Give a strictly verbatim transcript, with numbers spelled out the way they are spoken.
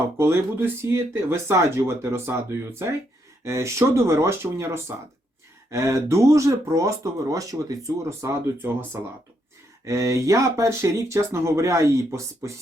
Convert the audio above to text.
Коли буду сіяти, висаджувати розсадою цей. Е, Щодо вирощування розсади. Е, Дуже просто вирощувати цю розсаду цього салату. Е, Я перший рік, чесно говоря, її.